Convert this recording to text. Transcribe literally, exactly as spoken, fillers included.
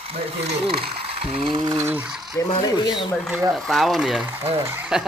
Balik dhewe. Hmm. Hmm. Nek malik iki balik dhewe. Tawon ya. Heeh.